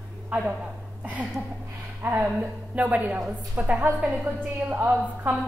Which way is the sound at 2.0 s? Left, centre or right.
Right.